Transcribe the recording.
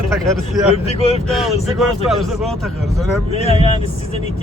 Takarız yani. Bir golf daha alırsak ona Bir golf daha alırsak ona takarız. Önemli değil. Veya yani sizden.